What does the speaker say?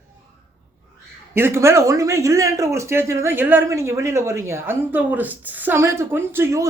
இதுக்கு மேலே ஒன்றுமே இல்லைன்ற ஒரு ஸ்டேஜில் தான் எல்லாருமே நீங்கள் வெளியில் வர்றீங்க. அந்த ஒரு சமயத்தை கொஞ்சம்.